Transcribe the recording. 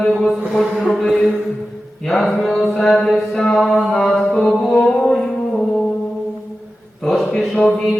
Господь зробив, як змилосердився над тобою. Тож пішов він.